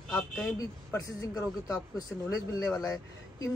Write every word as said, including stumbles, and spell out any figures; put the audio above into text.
आप कहीं भी परचेजिंग करोगे तो आपको इससे नॉलेज मिलने वाला है। इन।